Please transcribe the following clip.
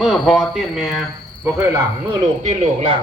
มือพ่อตีนแม่บ่เคยล้าง มือลูกตีนลูกล้าง